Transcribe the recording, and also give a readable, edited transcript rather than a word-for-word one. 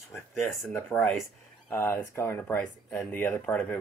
With this and the price, this color and the price, and the other part of it.